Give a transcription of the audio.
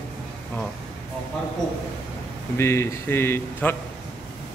바로 고. 준비 시작.